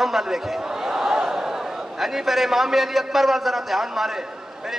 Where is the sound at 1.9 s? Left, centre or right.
Centre.